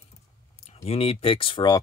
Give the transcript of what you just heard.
You need picks for all